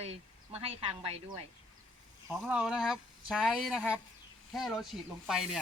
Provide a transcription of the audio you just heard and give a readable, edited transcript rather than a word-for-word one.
มาให้ทางใบด้วย ของเรานะครับใช้นะครับ แค่เราฉีดลงไปเนี่ย